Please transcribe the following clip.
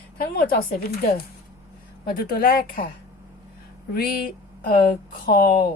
ทั้งหมดจะออกเสียงเป็น the มาดูตัวแรกค่ะ read a call.